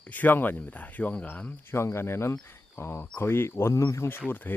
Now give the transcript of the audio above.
휴양관입니다. 휴양관에는 거의 원룸 형식으로 되어.